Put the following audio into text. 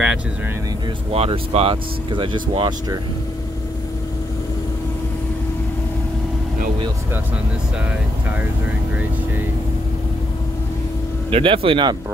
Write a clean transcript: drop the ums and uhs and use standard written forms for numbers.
Scratches or anything, just water spots because I just washed her. No wheel scuffs on this side. Tires are in great shape. They're definitely not